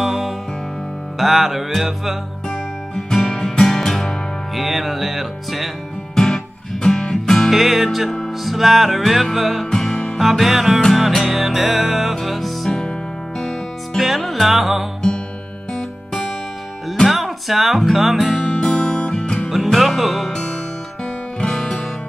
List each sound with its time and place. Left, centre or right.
0.0 s music: centre
3.1 s music: centre
6.1 s music: centre
7.5 s music: centre
9.7 s music: centre
10.1 s music: centre
17.1 s speech: centre
18.5 s guitar: left
18.9 s music: left
19.5 s music: centre
21.0 s music: left